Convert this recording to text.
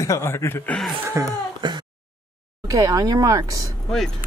Hard. Okay, on your marks. Wait.